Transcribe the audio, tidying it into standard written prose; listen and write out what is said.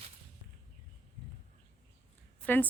Friends.